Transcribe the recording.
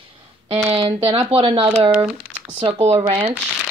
And then I bought another Circle of Ranch.